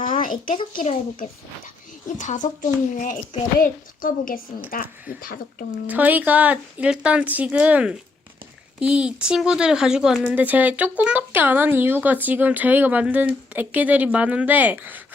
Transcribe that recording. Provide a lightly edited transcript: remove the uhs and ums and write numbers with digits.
액괴 섞기를 해보겠습니다. 이 다섯 종류의 액괴를 섞어보겠습니다. 이 다섯 종류. 저희가 일단 지금 이 친구들을 가지고 왔는데 제가 조금밖에 안 한 이유가 지금 저희가 만든 액괴들이 많은데.